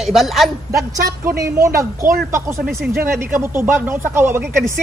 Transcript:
Ibalaan. Nag-chat ko nimo, nag-call pa ko sa Messenger na di ka motubag, naunsa ka wa bagay ka.